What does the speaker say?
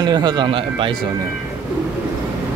你好长了110年。